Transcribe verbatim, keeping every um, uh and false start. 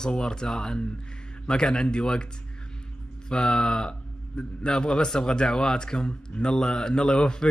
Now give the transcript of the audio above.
صورتها، ان ما كان عندي وقت. ف أبغى بس أبغى دعواتكم ان الله ان الله يوفق.